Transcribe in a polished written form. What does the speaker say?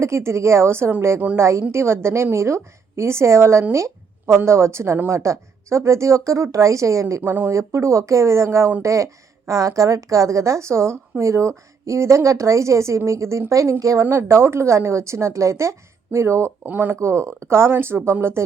ఎక్కడికి తిరిగే అవసరం లేకుండా ఇంటి వద్దనే మీరు ఈ సేవలన్నీ పొందవచ్చునమాట. సో ప్రతి ఒక్కరూ ట్రై చేయండి. మనం ఎప్పుడు ఒకే విధంగా ఉంటే కరెక్ట్ కాదు కదా. సో మీరు ఈ విధంగా ట్రై చేసి మీకు దీనిపైన ఇంకేమన్నా డౌట్లు కానీ వచ్చినట్లయితే మీరు మనకు కామెంట్స్ రూపంలో.